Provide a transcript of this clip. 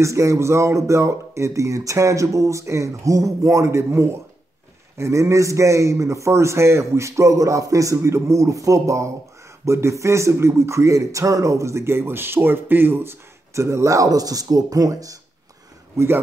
This game was all about the intangibles and who wanted it more. And in this game, in the first half, we struggled offensively to move the football, but defensively we created turnovers that gave us short fields to allow us to score points. We got